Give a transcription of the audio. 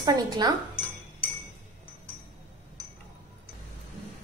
பண்ணிக்கலாம்.